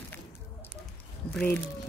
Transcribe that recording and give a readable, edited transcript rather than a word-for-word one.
Bread.